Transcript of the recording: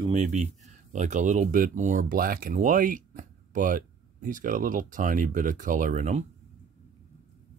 Maybe like a little bit more black and white, but he's got a little tiny bit of color in him.